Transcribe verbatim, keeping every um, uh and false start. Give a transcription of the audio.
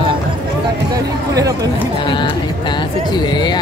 Está bien culero, pero Ahí está, ahí está, se chivea.